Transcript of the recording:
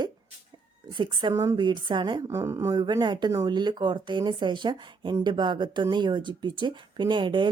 6 mm ബീഡ്സാണ്. മുഴുവനായിട്ട് നൂലിൽ കോർത്തതിന് ശേഷം എന്റെ ഭാഗത്തൊന്ന് യോജിപ്പിച്ച് പിന്നെ ഇടയിൽ.